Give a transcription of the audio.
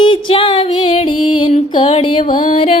च्या वेळीन कडेवर.